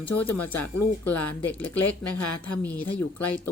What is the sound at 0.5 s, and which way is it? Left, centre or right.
Speech, left.